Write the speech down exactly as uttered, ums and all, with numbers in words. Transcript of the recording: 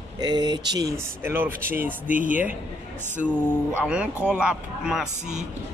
Uh, chains, a lot of chains they here. So I won't call up Mercy.